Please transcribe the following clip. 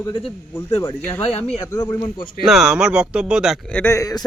লোকের কাছে বলতে পারি যে ভাই আমি এতটা পরিমাণ কষ্টে। না, আমার বক্তব্য দেখ, এটা।